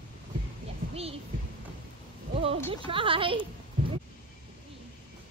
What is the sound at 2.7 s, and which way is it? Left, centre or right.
Speech, centre.